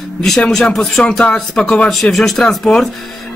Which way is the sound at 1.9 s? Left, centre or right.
Centre.